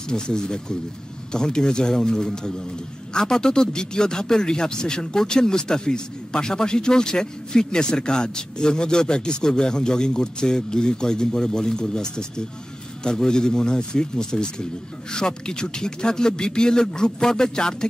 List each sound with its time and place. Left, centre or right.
0.1 s speech: centre